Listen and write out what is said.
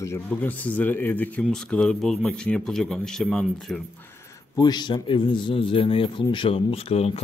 Bugün sizlere evdeki muskaları bozmak için yapılacak olan işlemi anlatıyorum. Bu işlem evinizin üzerine yapılmış olan muskaların